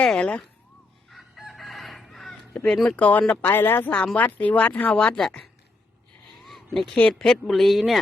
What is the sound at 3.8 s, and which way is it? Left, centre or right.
Speech, centre.